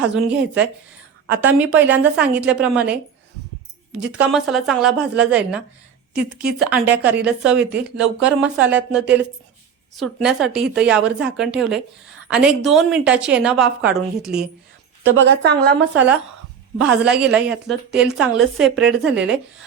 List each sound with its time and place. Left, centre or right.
0.0 s a woman's voice: centre
15.1 s a woman's voice: right
16.8 s a woman's voice: centre